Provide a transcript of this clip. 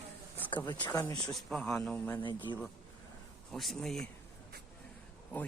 З кабачками щось погано у мене діло. Ось мої. Ой.